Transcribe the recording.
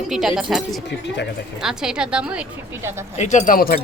টাকা থাকছে। 50 টাকা দেখেন। আচ্ছা, এটার দামও 850 টাকা থাকছে। এইটার দামও থাকবে।